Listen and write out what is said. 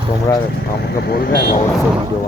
তোমরা আমাকে বলবে, আমি অবশ্যই ভিডিও।